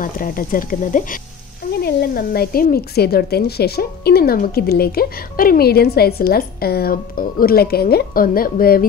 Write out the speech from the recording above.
മാത്രമായിട്ടോ ചേർക്കുന്നത്. അങ്ങനെയെല്ലാം നന്നായിട്ട് മിക്സ് ചെയ്ത് കൊടുത്തതിന് ശേഷം ഇനി നമുക്കിതിലേക്ക് ഒരു മീഡിയം സൈസുള്ള ഉരുളക്കിഴങ്ങ് ഒന്ന്.